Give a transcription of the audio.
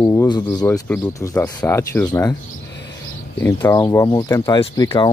O uso dos dois produtos da Satis, né? Então vamos tentar explicar